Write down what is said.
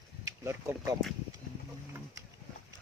รสกลมกล่อม.